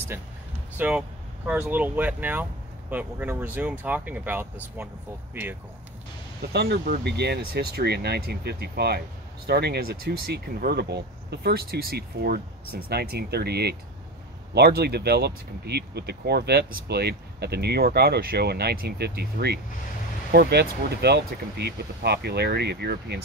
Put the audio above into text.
So, car's a little wet now, but we're going to resume talking about this wonderful vehicle. The Thunderbird began its history in 1955, starting as a two-seat convertible, the first two-seat Ford since 1938. Largely developed to compete with the Corvette displayed at the New York Auto Show in 1953. Corvettes were developed to compete with the popularity of European